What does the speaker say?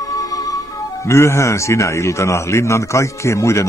Myöhään sinä iltana linnan kaikkien muiden.